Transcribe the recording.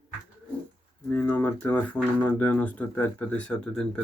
Мій номер телефону 095 51.